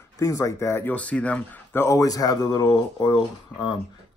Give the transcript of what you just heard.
Things like that. You'll see them. They'll always have the little oil.